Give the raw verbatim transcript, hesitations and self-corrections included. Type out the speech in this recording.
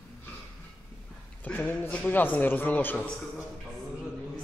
Та ти не зобов'язаний розголошувати. Сказати.